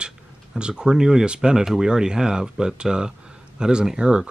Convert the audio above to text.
That is a Cornelius Bennett, who we already have, but that is an error.